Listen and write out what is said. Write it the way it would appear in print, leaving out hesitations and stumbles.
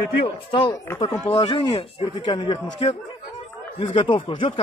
Встал в таком положении, вертикальный вверх мушкет, на изготовку. Ждет.